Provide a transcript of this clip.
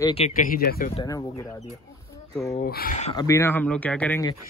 एक एक कहीं जैसे होता है ना, वो गिरा दिया। तो अभी ना हम लोग क्या करेंगे,